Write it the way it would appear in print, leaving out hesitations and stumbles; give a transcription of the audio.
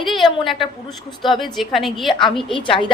এমন একটা পুরুষ খুঁজতে হবে যেখানে গিয়ে আমি এই চাহিদা।